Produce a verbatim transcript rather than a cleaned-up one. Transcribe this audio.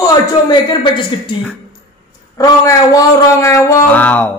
Aja mikir pecis gede. Rong ewu, rong ewu. Wow.